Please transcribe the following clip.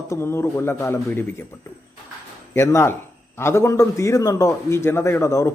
300 കൊല്ലക്കാലം പീഡിപ്പിക്കപ്പെട്ടു. എന്നാൽ അതുകൊണ്ടും തീരുന്നുണ്ടോ ഈ ജനതയുടെ?